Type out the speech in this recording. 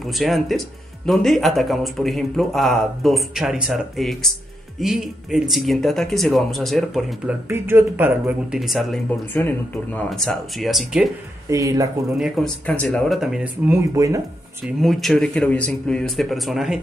Puse antes, donde atacamos por ejemplo a dos Charizard X y el siguiente ataque se lo vamos a hacer por ejemplo al Pidgeot para luego utilizar la involución en un turno avanzado, ¿sí? Así que la colonia canceladora también es muy buena, ¿sí? Muy chévere que lo hubiese incluido este personaje.